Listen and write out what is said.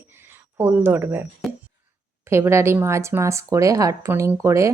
ফুল ধরবে। February March মাস করে hard pruning করে।